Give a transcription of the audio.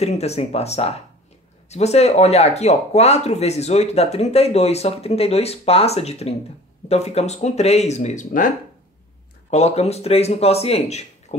30 sem passar? Se você olhar aqui, ó, 4 vezes 8 dá 32, só que 32 passa de 30. Então, ficamos com 3 mesmo, né? Colocamos 3 no quociente.